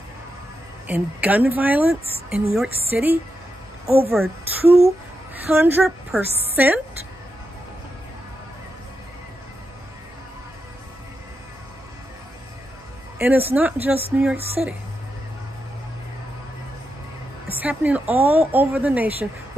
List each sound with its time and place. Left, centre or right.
0.8 s speech: centre
3.8 s speech: centre
5.4 s speech: centre
13.2 s speech: centre
17.5 s a woman's voice: centre